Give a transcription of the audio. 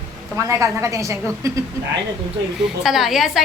तुम्हाला नाही घाल नका टेन्शन घेऊ. काय नाही, तुमचं युट्यूब. चला या.